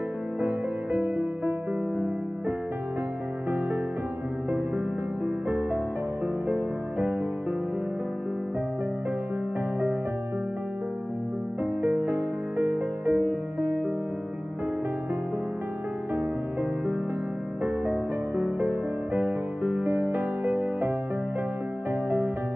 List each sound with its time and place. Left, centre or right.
0.4 s music: right
4.5 s music: right
11.8 s music: right
17.8 s music: right